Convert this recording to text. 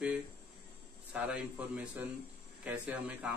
पे सारा इंफॉर्मेशन कैसे हमें काम।